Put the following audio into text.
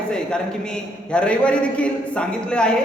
कारण की मी ह्या रविवारी देखील सांगितले आहे.